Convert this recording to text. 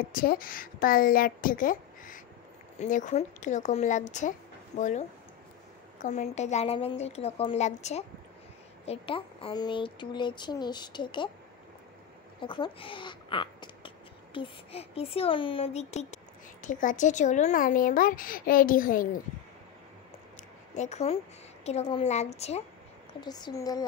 যাচ্ছে পার্লার থেকে। দেখুন কীরকম লাগছে, বলুন কমেন্টে জানাবেন যে কীরকম লাগছে। এটা আমি তুলেছি নিচ থেকে। দেখুন পিসি অন্যদিকে। ঠিক আছে, চলুন আমি এবার রেডি হইনি। দেখুন কীরকম লাগছে, কত সুন্দর।